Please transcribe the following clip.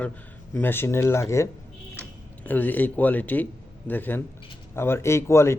মেশিনের লাগে। এই কোয়ালিটি দেখেন, আবার এই কোয়ালিটি।